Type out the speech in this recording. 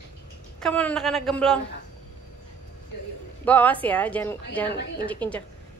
Come on, anak-anak gemblong. Bawa, awas ya, jangan jangan injek-injek.